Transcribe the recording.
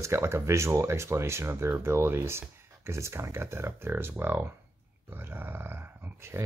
It's got like a visual explanation of their abilities because it's kind of got that up there as well. But okay.